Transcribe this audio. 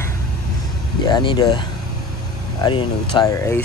Yeah, I need a new tire.